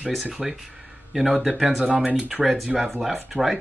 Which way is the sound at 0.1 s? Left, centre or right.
Centre.